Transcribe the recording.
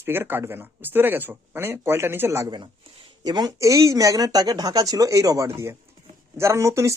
Speaker কাটবে না, বুঝতে পেরে গেছো? মানে কয়েলটা নিচে লাগবে না। এবং এই ম্যাগনেটটাকে ঢাকা ছিল এই রবার দিয়ে। যারা নতুন।